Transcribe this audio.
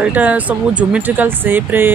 ଏଇଟା ସବୁ ଜୋମେଟ୍ରିକାଲ ସେପ୍ରେ।